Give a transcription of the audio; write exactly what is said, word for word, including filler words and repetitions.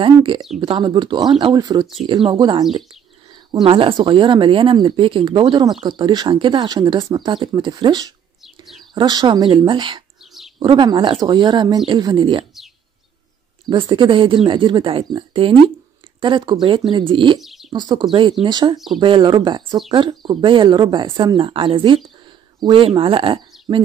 تانج بطعم البرتقال أو الفروتي الموجود عندك، ومعلقة صغيرة مليانة من ال baking powder، وما تكتريش عن كده عشان الرسمة بتاعتك ما تفرش. رشه من الملح، وربع معلقه صغيرة من الفانيليا. بس كده هي دي المقادير بتاعتنا. تاني، تلات كوبايات من الدقيق، نص كوباية نشا، كوباية الا ربع سكر، كوباية الا ربع سمنه على زيت، ومعلقة من.